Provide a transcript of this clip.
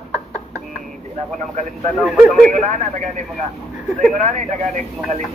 Di na ako na makalimtan no. Basta mga na gani mga. Ingon na gani mga.